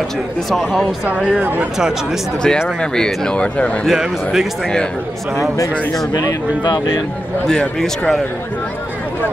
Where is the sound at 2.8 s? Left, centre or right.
Centre.